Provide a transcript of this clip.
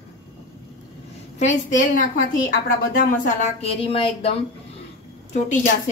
Friends, તેલ નાખવાથી આપણા બધા મસાલા કેરીમાં એકદમ ચોટી જશે.